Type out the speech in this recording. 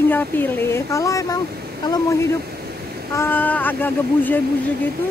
Tinggal pilih. Kalau mau hidup agak gebuje-buje gitu.